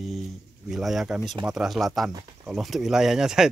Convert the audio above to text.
Wilayah kami Sumatera Selatan. Kalau untuk wilayahnya saya